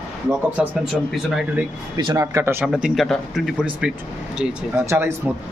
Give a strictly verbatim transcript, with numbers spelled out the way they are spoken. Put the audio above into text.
Lock up suspension, পিছনে hydraulic, পিছনে আট কাটা, সামনে তিন কাটা, twenty four speed. জি জি চালাই স্মুথ।